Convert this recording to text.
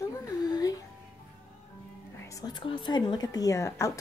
Alright, so let's go outside and look at the outdoor.